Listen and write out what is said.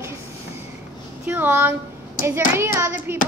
Too long. Is there any other people?